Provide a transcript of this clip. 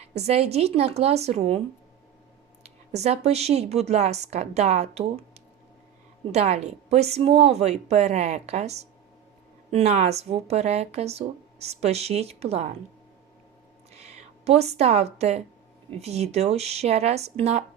Зайдіть на Classroom, запишіть, будь ласка, дату, далі письмовий переказ, назву переказу, спишіть план. Поставте відео ще раз на